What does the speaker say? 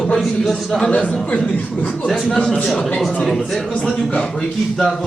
Мене зупинили. Це як наша це як Козланюка, по якій да,